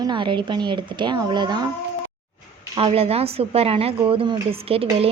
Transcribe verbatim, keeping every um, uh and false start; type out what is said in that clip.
நான் ரெடி பண்ணி எடுத்துட்டேன். அவ்வளோதான் அவ்வளோதான் சூப்பரான கோதுமை பிஸ்கெட். வெளியே.